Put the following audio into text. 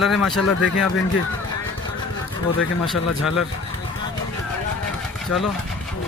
माशाल्लाह देखें आप इनकी, वो देखें माशाल्लाह झालर। चलो।